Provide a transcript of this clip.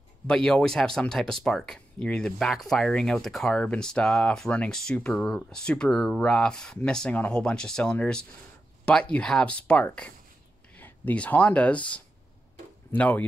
But you always have some type of spark. You're either backfiring out the carb and stuff, running super, super rough, missing on a whole bunch of cylinders, but you have spark. These Hondas, no, you